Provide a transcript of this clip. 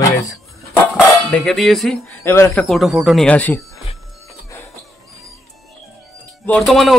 ঢেকে দিয়েছি, এবার একটা কোটো ফটো নিয়ে আসি। বর্তমানে।